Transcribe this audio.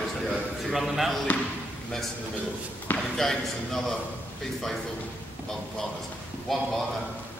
To run them out. Complete mess in the middle. And again, it's another be faithful, multiple partners. One partner.